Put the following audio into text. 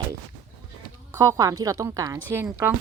ข้อความที่เราต้องการ เช่นกล้อง